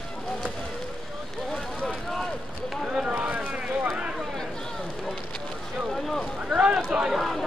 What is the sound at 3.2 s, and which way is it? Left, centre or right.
Vehicle, right.